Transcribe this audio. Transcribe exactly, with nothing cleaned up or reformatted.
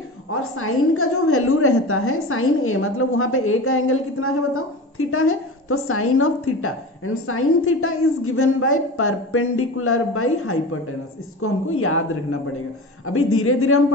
और साइन का जो वैल्यू रहता है, साइन ए मतलब वहां पे ए का एंगल कितना है बताओ, थीटा है, तो sine of theta and sine theta is given by perpendicular by hypotenuse. इसको हमको याद रखना पड़ेगा। अभी धीरे धीरे हम।